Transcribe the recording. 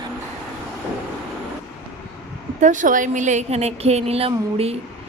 তো সবাই মিলে এখানে খেয়ে নিলাম মুড়ি।